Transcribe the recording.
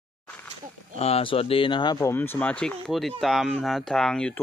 สวัสดีนะครับผมสมาชิกผู้ติดตามนะทาง YouTube.